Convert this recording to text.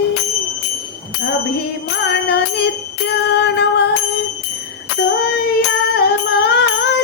अभिमान नित्य नव तया.